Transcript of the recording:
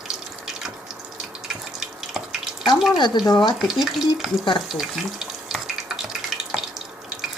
А можна додавати і хліб, і картоплю.